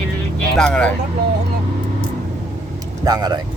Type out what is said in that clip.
ดังอะไร ดังอะไร?